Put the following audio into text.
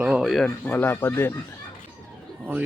yan, wala pa din. Oh,